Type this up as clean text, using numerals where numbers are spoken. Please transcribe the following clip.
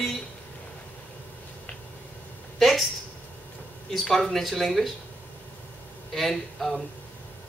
Text is part of natural language, and